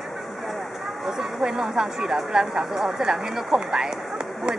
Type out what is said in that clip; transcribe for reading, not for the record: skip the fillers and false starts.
我是不会弄上去的，不然我想说哦，这两天都空白，不会。